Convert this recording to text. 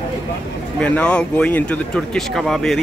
We are now going into the Turkish kebab area.